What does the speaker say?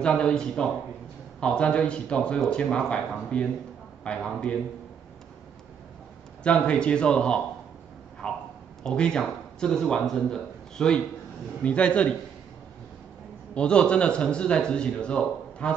这样就一起动，好，这样就一起动，所以我先把它摆旁边，摆旁边，这样可以接受了哈。好，我跟你讲，这个是玩真的，所以你在这里，我如果真的程式在执行的时候，它。